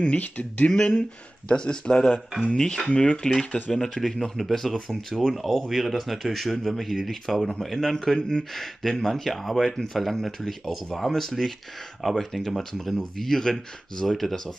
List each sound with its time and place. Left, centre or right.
0.0 s speech: left; by 2.9 s centre
3.0 s speech: left
4.0 s speech: centre
8.2 s speech: left
8.5 s speech: centre